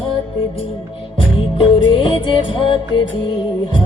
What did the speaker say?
ভাত দি, কি করে যে ভাত দি।